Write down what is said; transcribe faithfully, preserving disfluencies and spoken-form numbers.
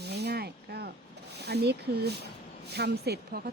ง่ายๆ ก็ อันนี้คือ ทำเสร็จพอเขา